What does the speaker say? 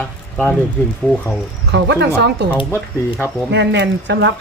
ตาเลขวิ่งปูเขา เขาก็ทั้งสองตัว เขาเบิดปีครับผม แม่นๆสำหรับ